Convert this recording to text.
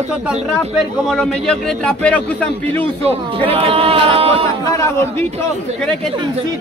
Sos tan rapper como los mediocres traperos que usan piluso. ¿Querés que te diga las cosas claras, gordito? ¿Querés que te incite?